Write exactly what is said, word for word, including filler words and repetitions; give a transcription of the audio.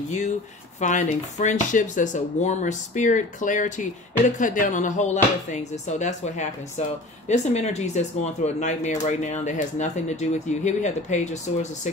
You finding friendships that's a warmer spirit, clarity. It'll cut down on a whole lot of things. And so that's what happens. So there's some energies that's going through a nightmare right now that has nothing to do with you. Here we have the Page of Swords, the Six.